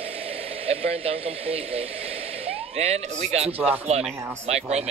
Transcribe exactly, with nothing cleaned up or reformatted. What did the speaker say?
It burned down completely. Then we got to the Two blocks from flooding. my house, the fire. Mike Roman.